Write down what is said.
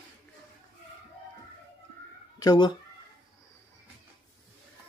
क्या हुआ?